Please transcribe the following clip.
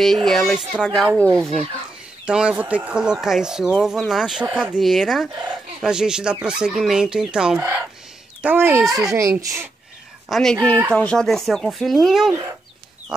E ela estragar o ovo. Então, eu vou ter que colocar esse ovo na chocadeira pra gente dar prosseguimento, então. Então, é isso, gente. A neguinha, então, já desceu com o filhinho.